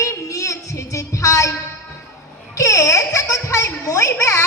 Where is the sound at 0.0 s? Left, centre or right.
Left.